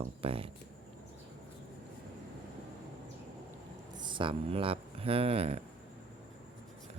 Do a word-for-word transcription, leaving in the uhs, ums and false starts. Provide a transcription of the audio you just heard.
องแปด สำหรับห้า